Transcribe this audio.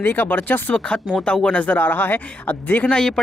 का वर्चस्व खत्म होता हुआ नजर आ रहा है। अब देखना ये।